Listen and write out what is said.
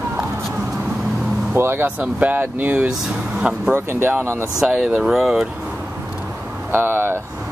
Well, I got some bad news. I'm broken down on the side of the road.